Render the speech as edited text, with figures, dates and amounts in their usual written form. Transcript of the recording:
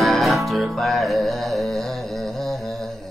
After class.